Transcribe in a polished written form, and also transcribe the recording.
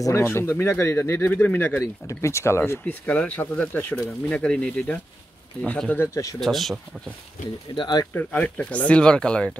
অনেক সুন্দর মিনাকারি, এটা নেটের ভিতরে মিনাকারি। এটা পিচ কালার, এই যে পিচ কালার, 7400 টাকা মিনাকারি নেট এটা, 7400 টাকা। 400, ওকে। এটা আরেকটা colour, silver colour এটা।